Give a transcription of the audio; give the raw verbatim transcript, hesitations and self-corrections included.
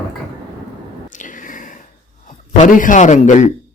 வணக்கம். பரிகாரங்கள்.